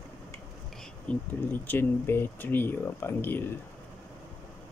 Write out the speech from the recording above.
Intelligent battery orang panggil.